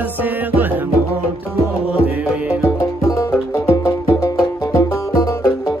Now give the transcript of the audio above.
Asiɣ lehmum tmuɣdiwin.